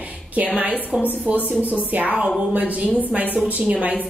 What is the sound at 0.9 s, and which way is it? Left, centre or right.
A woman's voice, right.